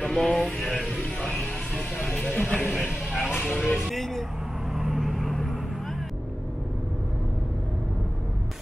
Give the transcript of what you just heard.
Maman.